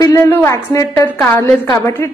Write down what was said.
పిల్లలు వ్యాక్సినేటర్ కాలేదు కాబట్టి.